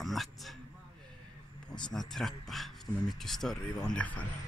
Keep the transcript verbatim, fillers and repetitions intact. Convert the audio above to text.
Annat. På en sån här trappa. De är mycket större i vanliga fall.